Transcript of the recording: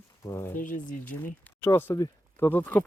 Це вже з'їджений. Що собі? То тут.